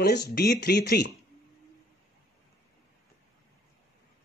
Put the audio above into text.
One is D33.